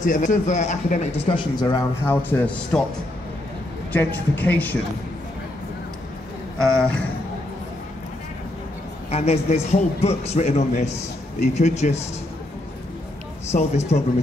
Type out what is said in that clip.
And of academic discussions around how to stop gentrification. And there's whole books written on this that you could just solve this problem.